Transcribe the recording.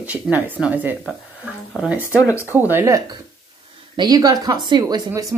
No, it's not, is it? But hold on, it still looks cool though, look. Now you guys can't see what we're seeing.